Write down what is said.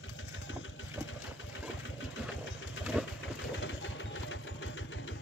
(no speech)